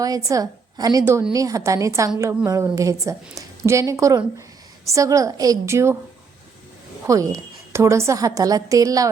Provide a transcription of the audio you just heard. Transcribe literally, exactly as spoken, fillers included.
लावायचं आणि दोन्ही हाताने चांगलं मळून घ्यायचं, जेणेकरून सगळं एकजीव होईल. थोडंसं हाताला तेल लावायचं.